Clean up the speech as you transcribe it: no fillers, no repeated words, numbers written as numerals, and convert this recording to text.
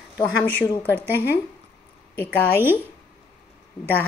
तो हम शुरू करते हैं। इकाई, दहाई।